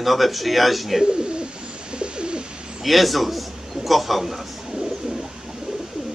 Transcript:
Nowe przyjaźnie. Jezus ukochał nas.